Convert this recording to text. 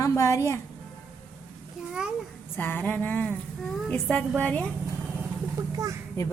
భార్య సారానా? ఇస్సాకు భార్య.